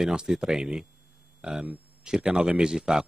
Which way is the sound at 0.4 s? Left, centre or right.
Right.